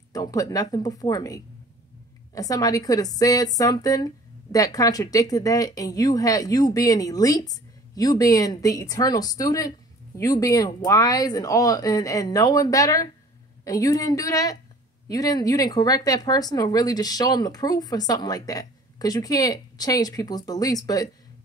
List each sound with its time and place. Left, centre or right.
0.1 s a woman's voice: centre